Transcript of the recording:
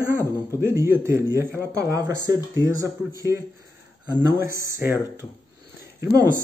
Errado, não poderia ter ali aquela palavra certeza, porque não é certo. Irmãos,